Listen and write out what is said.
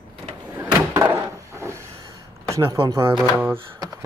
Snap-on pry bars.